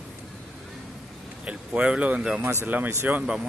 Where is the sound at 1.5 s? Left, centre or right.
Centre.